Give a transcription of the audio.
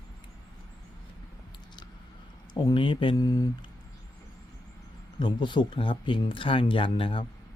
องค์นี้เป็น หลวงปู่ศุกร์นะครับ พิมพ์ข้างยันนะครับ